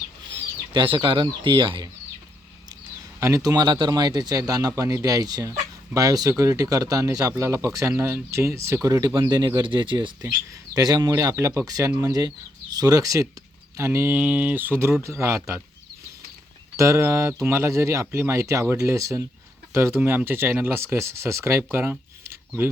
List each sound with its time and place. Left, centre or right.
0.3 s speech: right
3.2 s speech: right
9.6 s speech: right
10.8 s speech: right
11.1 s speech: right
12.7 s speech: right
14.1 s speech: centre; by 15.5 s right
16.7 s speech: right
19.7 s speech: right